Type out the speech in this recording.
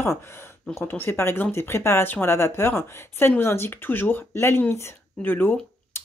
Donc quand on fait par exemple des préparations à la vapeur, ça nous indique toujours la limite de l'eau.